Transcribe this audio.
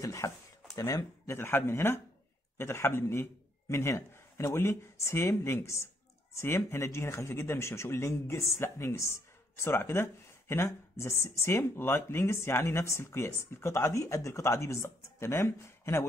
الحبل، تمام؟ ذات الحبل من هنا، ذات الحبل من إيه؟ من هنا. هنا بيقول لي same length، same. هنا ال G هنا خفيفة جدا، مش هقول length، لا length بسرعة كده. هنا the same length يعني نفس القياس، القطعة دي قد القطعة دي بالظبط، تمام؟ هنا بقول.